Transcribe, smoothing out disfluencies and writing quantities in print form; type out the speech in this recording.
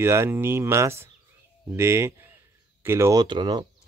Ni más de que lo otro, ¿no?